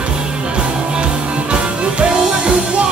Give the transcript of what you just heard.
Baby, when you